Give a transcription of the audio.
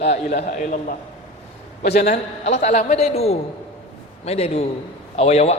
ลาอิลาฮะอิลลัลลอฮ์ เพราะฉะนั้นอัลเลาะห์ตะอาลาไม่ได้ดู อวัยวะ